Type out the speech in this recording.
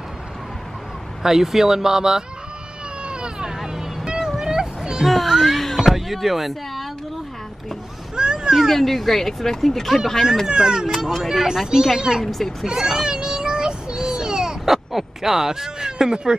How you feeling, Mama? How you doing? Sad, little happy. He's gonna do great, except I think the kid behind him was bugging him already, and I think I heard him say, please stop. Oh gosh. And the first